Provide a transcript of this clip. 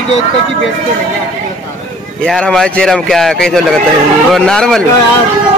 यार हमारे चेहरा में क्या कैसे लगता है वो नॉर्मल।